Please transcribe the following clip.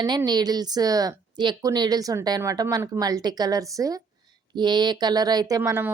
Needles ఎక్కువ needles ఉంటాయన్నమాట మనకి. మల్టీ కలర్స్ ఏ ఏ కలర్ అయితే మనము.